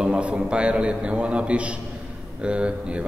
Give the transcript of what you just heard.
Fogunk pályára lépni holnap is. Nyilván.